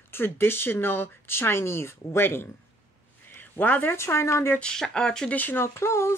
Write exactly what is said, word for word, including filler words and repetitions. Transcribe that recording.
Traditional Chinese wedding. While they're trying on their ch- uh, traditional clothes,